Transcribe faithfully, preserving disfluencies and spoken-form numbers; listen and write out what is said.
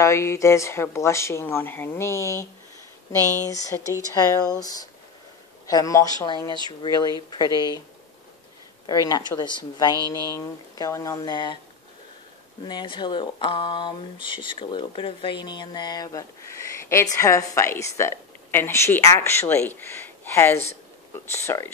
Show you, there's her blushing on her knee, knees, her details. Her mottling is really pretty, very natural. There's some veining going on there. And there's her little arms. She's got a little bit of veining in there, but it's her face that, and she actually has, sorry,